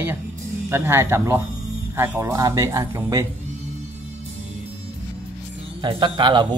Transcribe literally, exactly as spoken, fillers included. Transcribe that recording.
Đánh hai trạm loa, hai cầu loa a bê, A cộng B. Thì tất cả là.